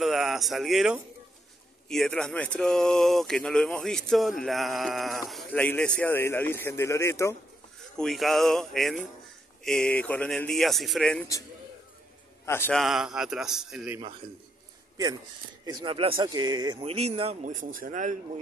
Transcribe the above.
Salguero, y detrás nuestro, que no lo hemos visto, la iglesia de la Virgen de Loreto, ubicado en Coronel Díaz y French, allá atrás en la imagen. Bien, es una plaza que es muy linda, muy funcional, muy